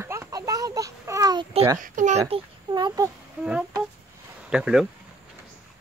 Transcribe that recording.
Udah? Udah? Udah belum?